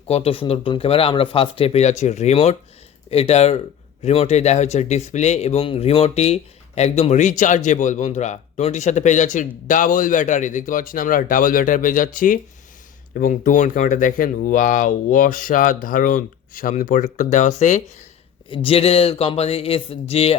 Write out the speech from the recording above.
কত সুন্দর drone camera. আমরা ফার্স্টে পেয়ে যাচ্ছি রিমোট, এটার রিমোটে দেখা হচ্ছে ডিসপ্লে এবং রিমোটটি একদম রিচার্জেবল বন্ধুরা। ড্রোনটির সাথে পেয়ে যাচ্ছি ডাবল ব্যাটারি, দেখতে পাচ্ছেন আমরা ডাবল ব্যাটারি পেয়ে যাচ্ছি। এবং ড্রোন ক্যামেরাটা দেখেন, ওয়াও অসাধারণ। সামনে প্রোটেক্টর দেওয়া আছে, ZL company SJ।